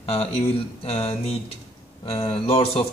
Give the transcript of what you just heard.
You will need lots of